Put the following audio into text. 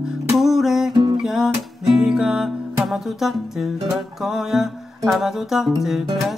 고래야 네가 아마도 다들 그럴 거야. 아마도 다들 그랬.